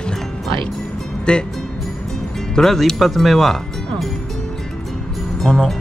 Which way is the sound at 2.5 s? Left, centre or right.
Centre.